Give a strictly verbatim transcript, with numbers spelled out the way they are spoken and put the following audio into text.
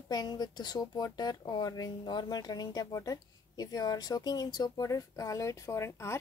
Pen with the soap water or in normal running tap water. If you are soaking in soap water, allow it for an hour.